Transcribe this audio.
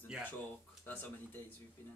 And chalk. That's how many days we've been in.